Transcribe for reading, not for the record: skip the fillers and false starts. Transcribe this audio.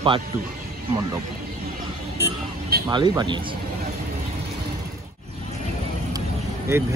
Part 2 মণ্ডপ ভালোই বানিয়েছে। এই।